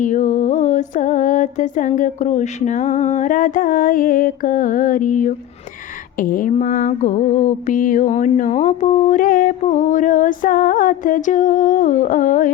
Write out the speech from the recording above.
સત્સંગ કૃષ્ણ રાધાએ કર્યો. એમાં ગોપીઓનો પૂરેપૂરો સાથ જો.